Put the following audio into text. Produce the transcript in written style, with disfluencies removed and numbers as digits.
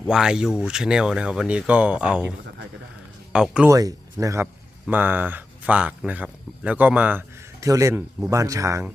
YU Channel นะครับ วันนี้ก็เอากล้วยนะครับ มาฝากนะครับ แล้วก็มาเที่ยวเล่นหมู่บ้านช้าง